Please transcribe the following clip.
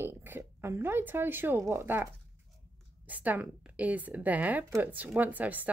I'm not entirely sure what that stamp is there, but once I've